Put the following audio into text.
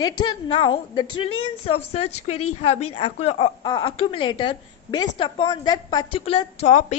Later now, the trillions of search query have been accumulated based upon that particular topic.